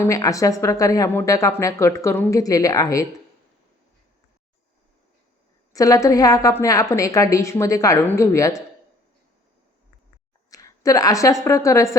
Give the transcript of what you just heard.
मी अशाच प्रकारे ह्या मोठ्या कापण्या कट करून घेतलेल्या आहेत. चला तर ह्या कापण्या आपण एका डिशमध्ये काढून घेऊयात. तर अशाच प्रकारे.